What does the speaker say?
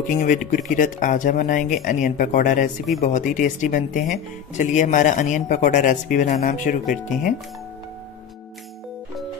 Cooking with Gurkirat आज हम बनाएंगे अनियन पकौड़ा रेसिपी। बहुत ही टेस्टी बनते हैं। चलिए हमारा अनियन पकौड़ा रेसिपी बनाना हम शुरू करते हैं।